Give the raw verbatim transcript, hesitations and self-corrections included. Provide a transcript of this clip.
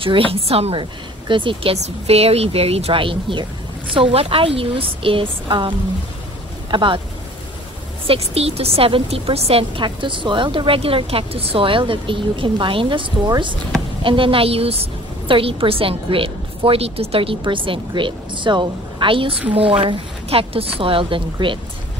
During summer because it gets very, very dry in here. So what I use is um, about sixty to seventy percent cactus soil, the regular cactus soil that you can buy in the stores. And then I use thirty percent grit, forty to thirty percent grit. So I use more cactus soil than grit.